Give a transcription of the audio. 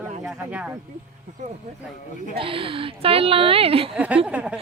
ยาฆ่าหญ้า ใจร้าย